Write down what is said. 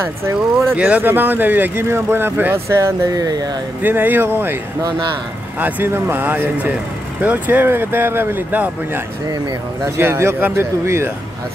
Seguro. ¿Y el otro man dónde vive? Aquí mismo en Buena Fe. No sé dónde vive ya. ¿Tiene hijos con ella? No, nada. Así nomás, ya chévere. Pero chévere que te haya rehabilitado, pues, ñaño. Sí, mijo, gracias. Y que Dios cambie tu vida.